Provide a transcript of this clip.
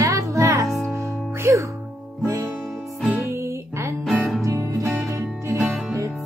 At last. Whew! It's the end. Do, do, do, do, do. It's